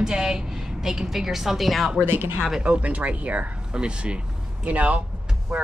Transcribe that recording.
Day they can figure something out where they can have it opened right here. Let me see. You know?